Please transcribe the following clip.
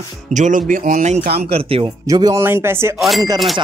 जो लोग भी ऑनलाइन काम करते हो, जो भी ऑनलाइन पैसे अर्न करना चाहते।